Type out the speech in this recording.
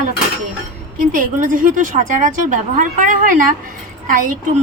ভালো থাকে। কিন্তু এগুলো যেহেতু সচরাচর ব্যবহার করা হয় না, তাই একটু।